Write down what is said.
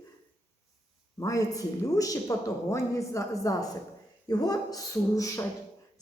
Має цілющий потогонний засіб. Його сушать.